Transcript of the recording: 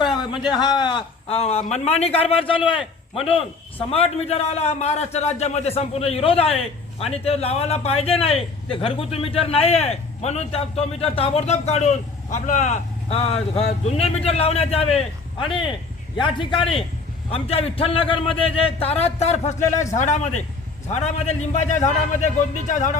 म्हणजे हा मनमानी कारभार चालू आहे. म्हणून स्मार्ट मीटर आला हा महाराष्ट्र राज्यामध्ये संपूर्ण विरोध आहे आणि ते लावायला पाहिजे नाही. ते घरगुती मीटर नाही आहे, म्हणून तो मीटर ताबडतोब काढून आपला जुने मीटर लावण्यात यावे. आणि या ठिकाणी आमच्या विठ्ठलनगरमध्ये जे तारात तार फसलेला आहे झाडामध्ये, लिंबाच्या झाडामध्ये, गोदनीच्या झाडामध्ये.